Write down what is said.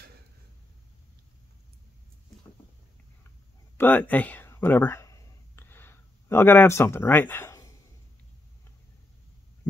But hey, whatever. We all gotta have something, right?